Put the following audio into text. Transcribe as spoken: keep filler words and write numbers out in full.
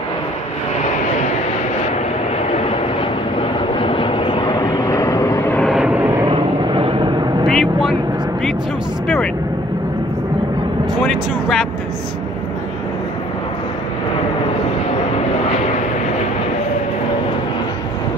B one, B two Spirit, twenty-two Raptors.